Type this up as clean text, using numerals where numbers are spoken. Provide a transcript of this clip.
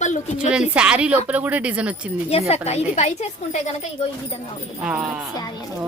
Looking. చూడండి, శారీ లోపల కూడా డిజైన్ వచ్చింది. ఎస్ అక్క, ఇది బై చేసుకుంటే గనక ఇగో ఈ విధంగా ఉంటుంది శారీ అనేది.